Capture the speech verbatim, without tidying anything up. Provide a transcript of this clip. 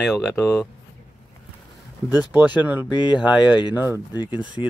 नहीं होगा तो this portion will be higher, you know, you can see.